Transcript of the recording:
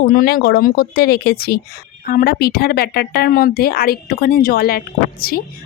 উনুনে গরম করতে রেখেছি। আমরা পিঠার ব্যাটারটার মধ্যে আর একটুখানি জল অ্যাড করছি।